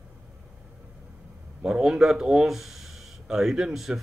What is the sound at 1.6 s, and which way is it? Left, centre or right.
Speech, centre.